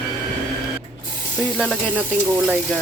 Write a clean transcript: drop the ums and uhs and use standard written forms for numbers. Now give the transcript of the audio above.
Ito yung ilalagay natin gulay, guys.